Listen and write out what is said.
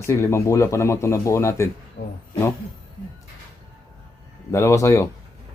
Kasi limang bola pa naman itong nabuo natin. Oh. No? Dalawa sa'yo.